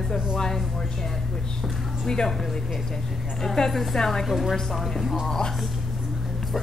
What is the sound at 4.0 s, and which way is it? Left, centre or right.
Speech, centre.